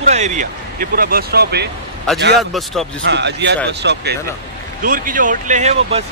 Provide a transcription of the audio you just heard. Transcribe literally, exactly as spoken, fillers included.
पूरा एरिया, ये पूरा बस स्टॉप है। अजियाद बस स्टॉप जिसको हाँ, अजियाद बस स्टॉप कहते हैं ना। दूर की जो होटलें हैं वो बस।